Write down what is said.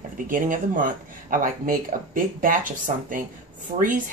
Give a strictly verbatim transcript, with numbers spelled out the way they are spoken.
At the beginning of the month, I like make a big batch of something, freeze